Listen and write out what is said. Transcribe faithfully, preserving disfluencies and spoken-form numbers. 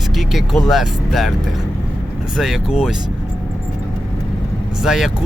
Скільки колес тертих за якогось. За яку.